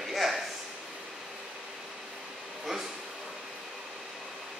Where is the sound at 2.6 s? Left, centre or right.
Centre.